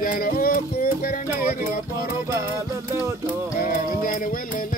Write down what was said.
Cako poto ba lolo do.